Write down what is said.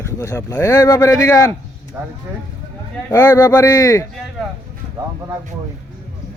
শুধু শাপলা। এই ব্যাপারে এদিকে আন। এই ব্যাপারি।